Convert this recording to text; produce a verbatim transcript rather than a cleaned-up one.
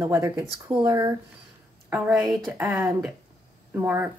The weather gets cooler, all right, and more